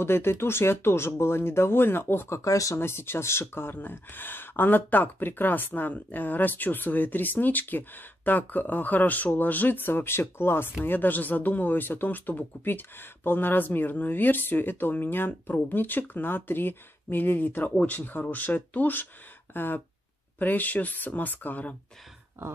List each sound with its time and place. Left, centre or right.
0.0 s speech: left
2.8 s speech: left